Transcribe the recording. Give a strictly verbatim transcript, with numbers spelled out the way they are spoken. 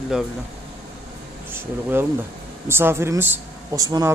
İlla billah. Şöyle koyalım da. Misafirimiz Osman abi.